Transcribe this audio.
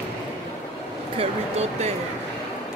Qué ritote.